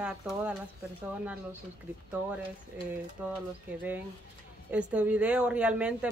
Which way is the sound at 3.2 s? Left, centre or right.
Centre.